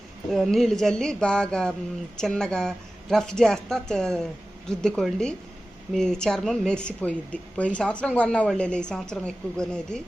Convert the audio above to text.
నీళ్ళు జల్లి బాగా చిన్నగా రఫ్ చేస్తా రుద్దుకోండి, మీ చర్మం మెరిసిపోయిద్ది. పోయిన సంవత్సరం కొన్న వాళ్ళే, ఈ సంవత్సరం ఎక్కువ కొనేది.